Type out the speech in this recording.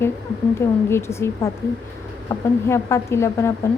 आपण ठेवून घ्यायची ही पाती. आपण ह्या पातीला पण आपण.